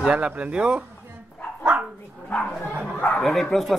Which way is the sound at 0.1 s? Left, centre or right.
Centre.